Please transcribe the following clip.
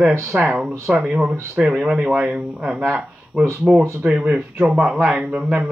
Their sound, certainly on Hysteria anyway, and that was more to do with John Mutt Lange than them.